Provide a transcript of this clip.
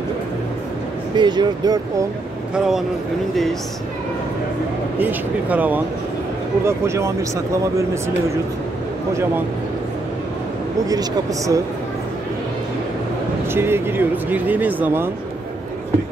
Badger 410 karavanın önündeyiz. Değişik bir karavan. Burada kocaman bir saklama bölmesi mevcut. Kocaman. Bu giriş kapısı. İçeriye giriyoruz. Girdiğimiz zaman